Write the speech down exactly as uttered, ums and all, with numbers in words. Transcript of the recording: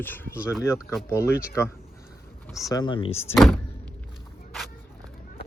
Жилетка, поличка. Все на місці.